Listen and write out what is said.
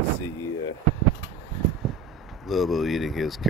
See Lobo eating his.